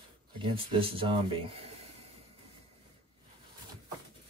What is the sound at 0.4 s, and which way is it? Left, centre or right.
Speech, centre.